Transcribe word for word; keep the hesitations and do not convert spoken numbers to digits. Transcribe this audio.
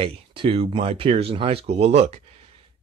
To my peers in high school, well, look,